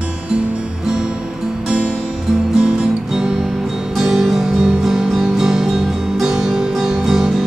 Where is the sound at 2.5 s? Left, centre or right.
Centre.